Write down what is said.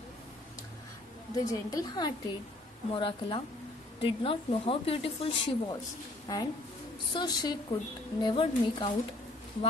The gentle-hearted Morakola did not know how beautiful she was, and so she could never make out why.